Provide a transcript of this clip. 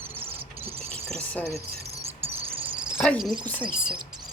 Ось такі красавиці. Ай, не кусайся.